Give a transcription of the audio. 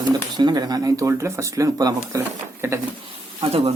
இந்த கொஸ்டின் தான் கேட்டாங்க. நைன்த் ஓல்டில் ஃபர்ஸ்ட்டில் 30ஆம் பக்கத்தில் கேட்டது. அதை.